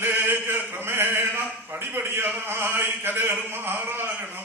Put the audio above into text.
ക്രമേണ പടിപടിയായി കരേറുമാറാകണം.